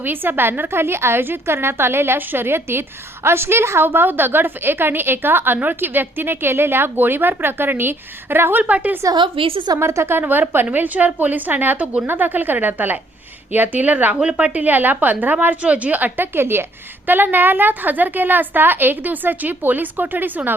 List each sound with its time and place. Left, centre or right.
0.0 s a woman's voice: right
3.8 s a woman's voice: right
9.7 s a woman's voice: right
10.2 s a woman's voice: right
10.7 s a woman's voice: right